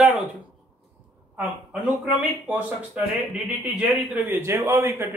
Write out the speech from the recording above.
થયો. આમ અનુક્રમિત પોષક સ્તરે ડીડીટી ઝેરી દ્રવ્ય જૈવ અવિઘટન.